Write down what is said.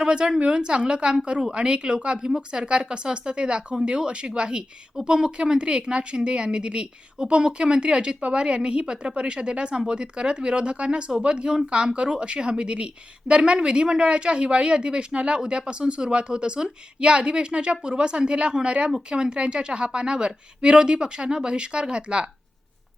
सर्वजण मिळून चांगलं काम करू आणि एक लोकाभिमुख सरकार कसं असतं ते दाखवून देऊ, अशी ग्वाही उपमुख्यमंत्री एकनाथ शिंदे यांनी दिली. उपमुख्यमंत्री अजित पवार यांनीही पत्रपरिषदेला संबोधित करत विरोधकांना सोबत घेऊन काम करू अशी हमी दिली. दरम्यान, विधिमंडळाच्या हिवाळी अधिवेशनाला उद्यापासून सुरुवात होत असून या अधिवेशनाच्या पूर्वसंध्येला होणाऱ्या मुख्यमंत्र्यांच्या चहापानावर विरोधी पक्षानं बहिष्कार घातला.